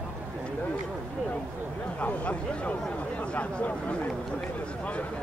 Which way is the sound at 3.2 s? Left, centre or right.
Left.